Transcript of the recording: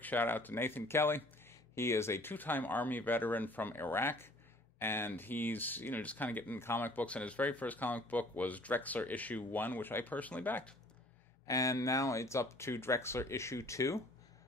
Shout out to Nathan Kelly. He is a two-time Army veteran from Iraq, and he's, just kind of getting comic books. And his very first comic book was Drexler Issue 1, which I personally backed. And now it's up to Drexler Issue 2.